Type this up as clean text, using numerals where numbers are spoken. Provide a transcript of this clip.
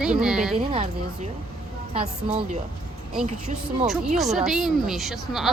Bunun bedeni nerede yazıyor? Ha, small diyor. En küçüğü small. İyi olur Çok kısa aslında. Değilmiş. Aslında.